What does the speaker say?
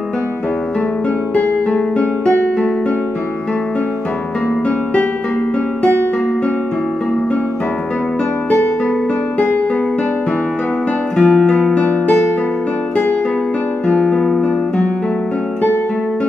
(no speech)